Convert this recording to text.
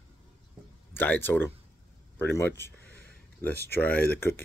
Diet soda, pretty much. Let's try the cookie.